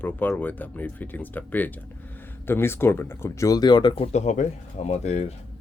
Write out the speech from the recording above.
Proper ওয়েতে আপনি ফিটিংসটা পেয়ে যান। তো মিস করবেন না, খুব জলদি অর্ডার করতে হবে আমাদের।